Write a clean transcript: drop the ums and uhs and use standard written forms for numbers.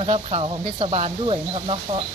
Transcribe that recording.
นะครับข่าวของเทศบาลด้วยนะครับเนาะเพราะ